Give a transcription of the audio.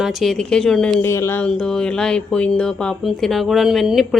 నా చేతికే చూడండి ఎలా ఉందో, ఎలా అయిపోయిందో. పాపం తినకూడనివన్నీ ఇప్పుడు.